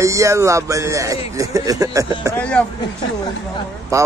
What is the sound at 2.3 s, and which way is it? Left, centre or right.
Speech, centre.